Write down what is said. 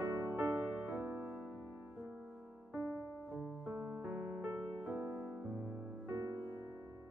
(no speech)